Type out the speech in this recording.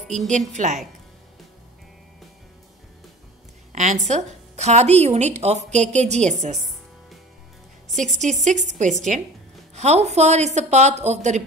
Indian flag? Answer: Khadi unit of KKGSS. 66th question. How far is the path of the